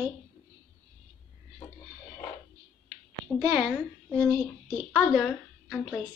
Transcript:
Then we're gonna hit the other and place.